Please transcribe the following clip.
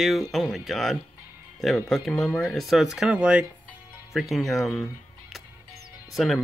Oh my god. They have a Pokemon Mart. So it's kind of like freaking Sun and